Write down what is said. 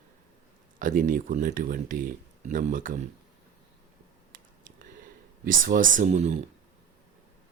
అది నీకున్నటువంటి నమ్మకం. విశ్వాసమును.